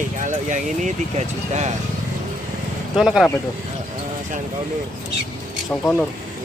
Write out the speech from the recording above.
Kalau yang ini 3 juta. Itu anak kenapa itu? Sun conure. Sun conure.